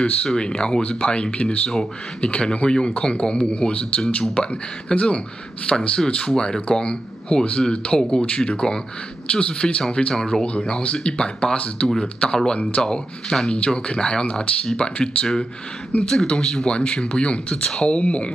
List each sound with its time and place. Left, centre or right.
0.0 s speech: centre